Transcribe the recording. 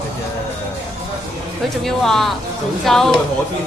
嘅啫。佢仲要話唔夠。去海邊。